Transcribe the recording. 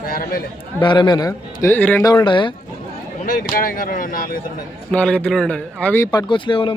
బేరమేనా? ఈ రెండో ఉన్నాయి, నాలుగు ఎద్దులు ఉన్నాయి. అవి పట్టుకొచ్చలేమన్నా.